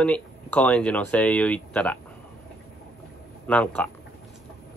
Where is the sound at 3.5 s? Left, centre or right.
Centre.